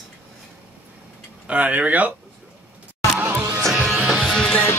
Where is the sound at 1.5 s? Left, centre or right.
Right.